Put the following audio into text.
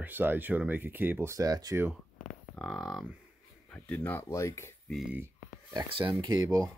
Sideshow to make a cable statue. I did not like the XM cable.